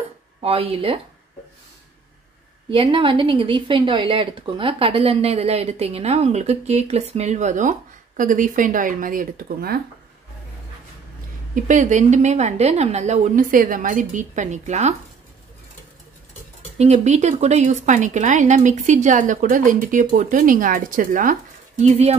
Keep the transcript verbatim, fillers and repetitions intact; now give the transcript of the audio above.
Oil. எண்ணெய் வந்து நீங்கள் ரீஃபைண்ட் ஆயிலாக எடுத்துக்கோங்க. கடலெண்ணெய் இதெல்லாம் எடுத்தீங்கன்னா உங்களுக்கு கேக்கில் ஸ்மெல் வரும். ரீஃபைண்ட் ஆயில் மாதிரி எடுத்துக்கோங்க. இப்போ இது ரெண்டுமே வந்து நம்ம நல்லா ஒன்று சேர்ற மாதிரி பீட் பண்ணிக்கலாம். நீங்கள் பீட்டர் கூட யூஸ் பண்ணிக்கலாம், இல்லைன்னா மிக்சி ஜாரில் கூட ரெண்டுத்தையும் போட்டு நீங்கள் அடிச்சிடலாம். ஈஸியாக.